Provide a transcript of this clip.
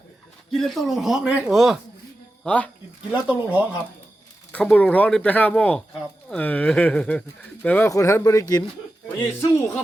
กินแล้วต้องลงท้องเลย โอ้ ฮะ กินแล้วต้องลงท้องครับ คันบ่ลงท้องนี่ไปหาหมอ ครับ เออ แปลว่าคนนั้นบ่ได้กิน พ่อใหญ่สู้ครับ